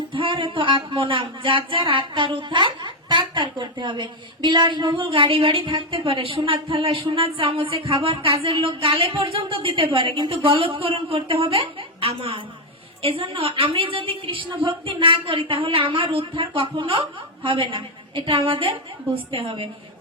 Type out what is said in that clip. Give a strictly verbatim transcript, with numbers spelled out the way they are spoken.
উদ্ধার তো আত্মনাম, যার যার আত্মার উদ্ধার তার তার করতে হবে। বিলাসবহুল গাড়ি বাড়ি থাকতে পারে, সোনার থালায় সোনার চামচে খাবার কাজের লোক গালে পর্যন্ত দিতে পারে, কিন্তু গলৎকরণ করতে হবে আমার। এজন্য আমি যদি কৃষ্ণ ভক্তি না করি তাহলে আমার উদ্ধার কখনো হবে না, এটা আমাদের বুঝতে হবে।